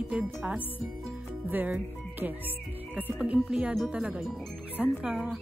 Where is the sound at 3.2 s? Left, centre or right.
Centre.